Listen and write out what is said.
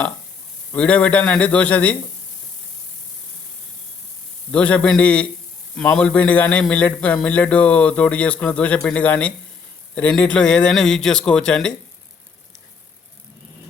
Video పెట్టానండి దోశది. దోశ పిండి మామూలు పిండి కానీ మిల్లెట్ తోటి చేసుకున్న దోశ పిండి కానీ రెండిట్లో ఏదైనా యూజ్ చేసుకోవచ్చండి.